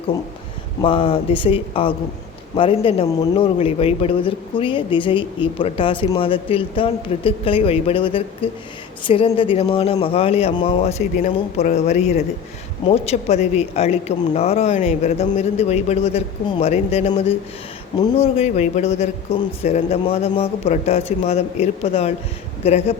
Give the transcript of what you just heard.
திசை ஆகும். மறைந்த நம் முன்னோர்களை வழிபடுவதற்குரிய திசை இப்புரட்டாசி மாதத்தில் தான். பிருத்துக்களை வழிபடுவதற்கு சிறந்த தினமான மகாலய அமாவாசை தினமும் வருகிறது. மோட்ச பதவி அளிக்கும் நாராயண விரதம் இருந்து வழிபடுவதற்கும் மறைந்த நமது முன்னோர்களை வழிபடுவதற்கும் சிறந்த மாதமாக புரட்டாசி மாதம் இருப்பதால் கிரக.